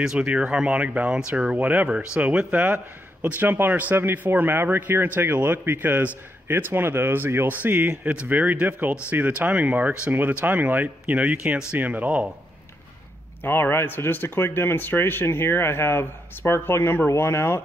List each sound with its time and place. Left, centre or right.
0.0 s speech: centre
1.6 s speech: right
13.4 s speech: left